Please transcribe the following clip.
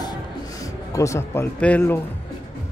Cosas para el pelo.